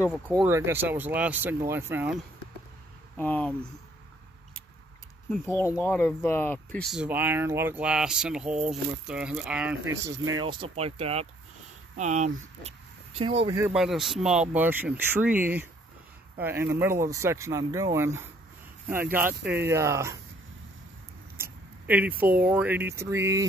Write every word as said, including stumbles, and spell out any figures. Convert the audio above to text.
Silver quarter, I guess that was the last signal I found. Um, been pulling a lot of uh, pieces of iron, a lot of glass in the holes with uh, the iron pieces, nails, stuff like that. Um, came over here by this small bush and tree uh, in the middle of the section I'm doing, and I got a uh, eighty-four, eighty-three.